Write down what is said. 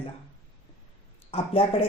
आपल्याकडे.